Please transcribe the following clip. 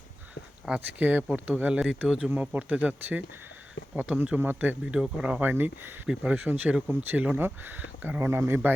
আজকে পর্তুগালে দ্বিতীয় জুম্মা পড়তে যাচ্ছি। প্রথম জুম্মাতে ভিডিও করা হয়নি, প্রিপারেশন সেরকম ছিল না, কারণ আমি।